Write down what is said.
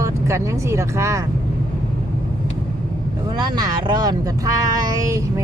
ถกันจั่งซี้ล่ะค่ะ เวลาหน้าร้อนก็ถ่าย